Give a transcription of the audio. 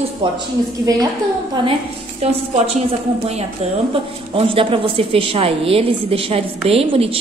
Os potinhos que vem a tampa, né? Então, esses potinhos acompanham a tampa, onde dá pra você fechar eles e deixar eles bem bonitinhos.